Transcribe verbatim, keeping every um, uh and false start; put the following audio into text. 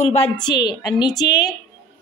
বাজছে, আর নিচে।